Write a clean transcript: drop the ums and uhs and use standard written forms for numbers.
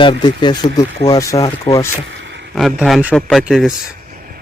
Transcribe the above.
চারদিকে শুধু কুয়াশা আর কুয়াশা, আর ধান সব পাকিয়ে গেছে।